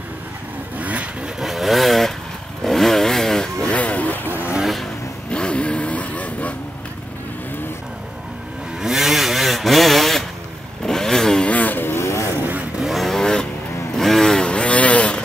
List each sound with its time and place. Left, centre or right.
0.7 s vehicle: right
1.4 s vehicle: centre
2.6 s motorcycle: centre
3.6 s vehicle: left
5.3 s vehicle: left
8.8 s a sound: centre
10.9 s motorcycle: centre
11.4 s vehicle: left
12.0 s vehicle: left
12.8 s vehicle: centre
13.2 s vehicle: centre